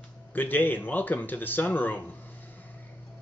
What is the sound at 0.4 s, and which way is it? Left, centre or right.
Speech, left.